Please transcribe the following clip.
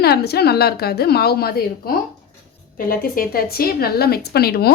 இருந்துச்சுன்னா நல்லா இருக்காது, மாவு மாதிரி இருக்கும். இப்போ எல்லாத்தையும் சேர்த்தாச்சு. நல்லா மிக்ஸ் பண்ணிவிடுவோம்.